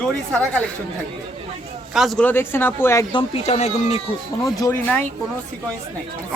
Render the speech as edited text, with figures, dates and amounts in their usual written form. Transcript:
জরি ছাড়া কালেকশন থাকবে। কাজগুলো দেখছেন আপু, একদম পিটানো, একদম নিখুঁত, কোনো জরি নাই, কোনো সিকোয়েন্স নাই।